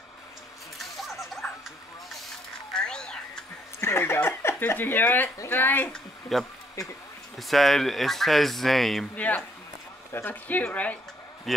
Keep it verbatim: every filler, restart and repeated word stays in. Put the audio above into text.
There we go. Did you hear it, Guy? Yep. It said it says name. Yeah. That's, That's cute, right?